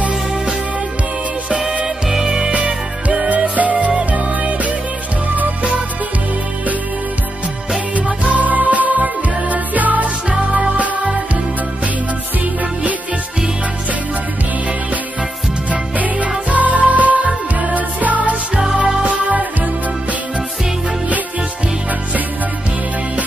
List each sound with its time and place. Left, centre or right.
2.2 s music: right
4.1 s music: right
7.9 s music: right
15.7 s music: right